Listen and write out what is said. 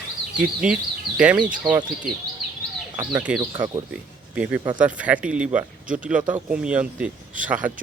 কিডনির ড্যামেজ হওয়া থেকে আপনাকে রক্ষা করবে। পেঁপে পাতার ফ্যাটি লিভার জটিলতাও কমিয়ে আনতে সাহায্য।